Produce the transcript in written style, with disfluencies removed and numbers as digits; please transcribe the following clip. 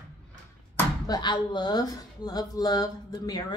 But I love, love, love the mirror.